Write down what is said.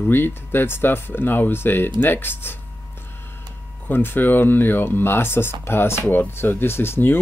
Read that stuff. Now we say next. Confirm your master's password. So this is new.